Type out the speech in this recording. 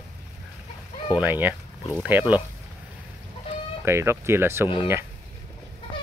Khu này nha, lũ thép luôn. Cây rất chi là sung luôn nha.